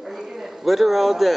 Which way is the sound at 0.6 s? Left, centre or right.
Centre.